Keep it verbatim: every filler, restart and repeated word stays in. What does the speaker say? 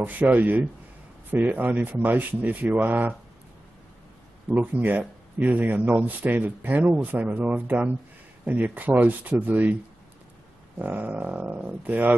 I'll show you for your own information if you are looking at using a non-standard panel, the same as I've done, and you're close to the uh, the.